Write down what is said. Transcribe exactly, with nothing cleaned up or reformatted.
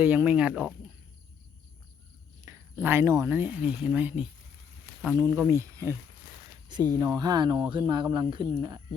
ยังไม่งัดออก หลายหน่อนะเนี่ยนี่เห็นไหมนี่ ฝั่งนู้นก็มีเออ สี่หน่อห้าหน่อขึ้นมากำลังขึ้น